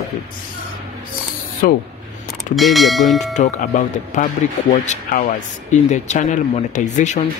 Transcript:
So today we are going to talk about the public watch hours in the channel monetization.